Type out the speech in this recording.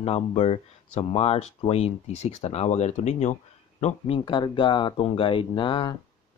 Number sa March 26. Tanawa ganito ninyo, no? Mingkarga atong guide na.